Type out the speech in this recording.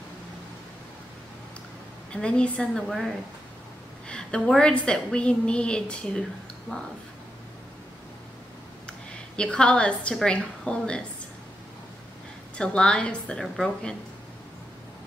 And then you send the word. The words that we need to love. You call us to bring wholeness to lives that are broken.